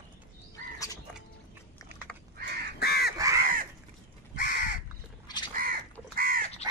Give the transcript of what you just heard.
(no speech)